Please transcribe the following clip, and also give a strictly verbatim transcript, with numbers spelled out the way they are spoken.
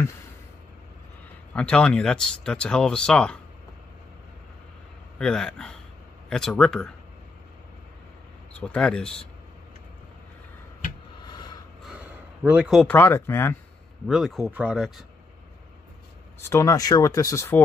I'm telling you, that's that's a hell of a saw. Look at that. That's a ripper. That's what that is. Really cool product, man. Really cool product. Still not sure what this is for.